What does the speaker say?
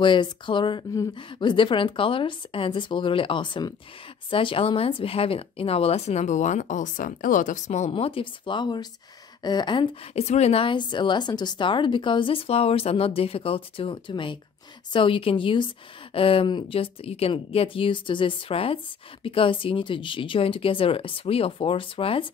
With color, with different colors, and this will be really awesome. Such elements we have in our lesson number 1 also. A lot of small motifs, flowers, and it's really nice lesson to start because these flowers are not difficult to make. So you can use you can get used to these threads because you need to join together 3 or 4 threads.